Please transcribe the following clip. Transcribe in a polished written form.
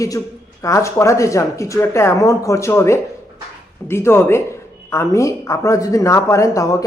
কিছু কাজ করাতে চান, কিছু একটা অ্যামাউন্ট খরচা হবে, দিতে হবে। আপনারা যদি না পারেন তাহলে।